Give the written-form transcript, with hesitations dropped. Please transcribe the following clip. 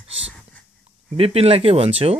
विपिनलाई के भन्छौ?